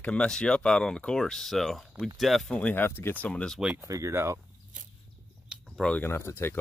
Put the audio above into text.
Can mess you up out on the course. So we definitely have to get some of this weight figured out. I'm probably gonna have to take